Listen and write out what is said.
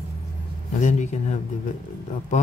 And then we can have the